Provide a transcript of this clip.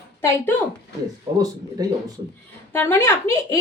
তাই তো? ইয়েস, অবশ্যই, এটাই অবশ্যই। তার মানে আপনি।